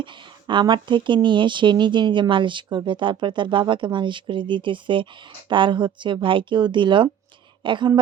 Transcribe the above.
আমার থেকে নিয়ে সে নিজে নিজে মালিশ করবে। তারপরে তার বাবাকে মালিশ করে দিতেছে, তার হচ্ছে ভাইকেও দিল। এখন।